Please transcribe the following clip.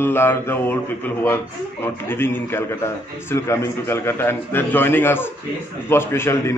Are the old people who are not living in Calcutta, still coming to Calcutta, and they're joining us for special dinner.